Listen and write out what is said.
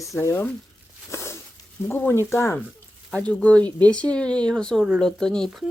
있어요. 먹어보니까 아주 그 매실효소를 넣었더니.